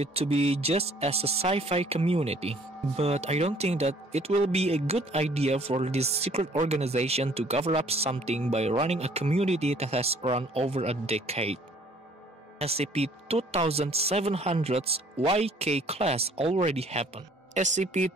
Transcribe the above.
It to be just as a sci-fi community, but I don't think that it will be a good idea for this secret organization to cover up something by running a community that has run over a decade. SCP-2700's YK class already happened. SCP.